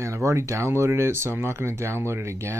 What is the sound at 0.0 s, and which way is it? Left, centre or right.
Speech, right.